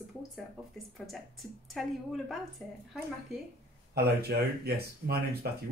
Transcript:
Supporter of this project, to tell you all about it. Hi, Matthew. Hello, Joe. Yes, my name's Matthew.